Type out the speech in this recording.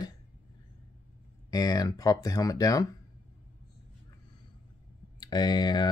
And pop the helmet down. And